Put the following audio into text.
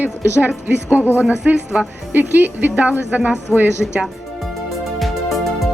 Жертв військового насильства, які віддали за нас своє життя.